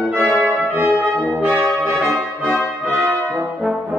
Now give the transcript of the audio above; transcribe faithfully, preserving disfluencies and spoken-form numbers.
(no speech)